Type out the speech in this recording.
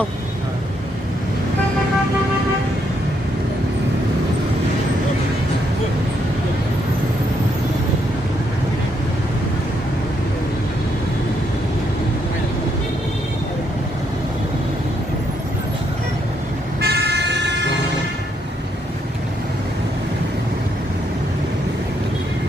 (no speech)